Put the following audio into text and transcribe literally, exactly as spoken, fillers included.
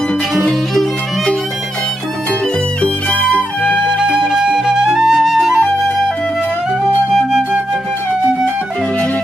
(no speech)